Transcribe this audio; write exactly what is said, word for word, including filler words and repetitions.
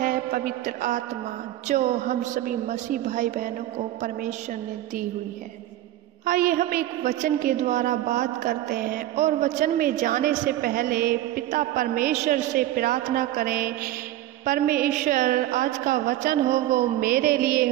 है पवित्र आत्मा जो हम सभी मसीह भाई बहनों को परमेश्वर ने दी हुई है। आइए हम एक वचन के द्वारा बात करते हैं और वचन में जाने से पहले पिता परमेश्वर से प्रार्थना करें। परमेश्वर, आज का वचन हो वो मेरे लिए।